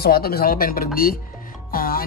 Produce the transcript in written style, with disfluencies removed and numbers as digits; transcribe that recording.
Sesuatu misalnya pengen pergi.